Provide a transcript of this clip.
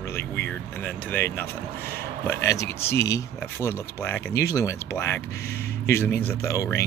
Really weird, and then today nothing. But as you can see, that fluid looks black, and usually when it's black, usually means that the O-ring.